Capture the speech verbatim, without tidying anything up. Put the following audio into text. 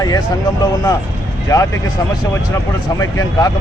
ఏ సంఘంలో ఉన్నా జాతికి సమస్య వచ్చినప్పుడు సమైక్యం కాక.